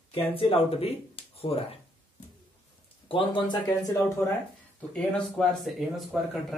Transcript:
Cancel out भी हो रहा है। कौन कौन सा कैंसिल आउट हो रहा है, तो एन स्क्वायर से N square cut रहा।